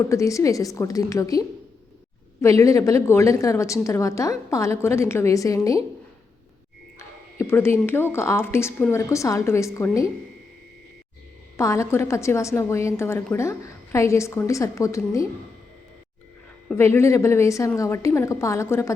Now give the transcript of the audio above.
పొట్టు తీసి వేసేసుకోండి దీంట్లోకి. వెల్లుల్లి రెబ్బలు గోల్డెన్ కలర్ వచ్చిన తర్వాత పాలకూర దీంట్లో వేసేయండి. ఇప్పుడు దీంట్లో ఒక half tea spoon వరకు సాల్ట్ వేసుకోండి. పాలకూర పచ్చివాసన పోయేంత వరకు కూడా ఫ్రై చేసుకోండి, సరిపోతుంది. వెల్లుల్లి రెబ్బలు వేసాం కాబట్టి మనకు పాలకూర.